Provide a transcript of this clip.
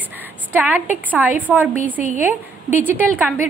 Statistics I for BCA, digital computer.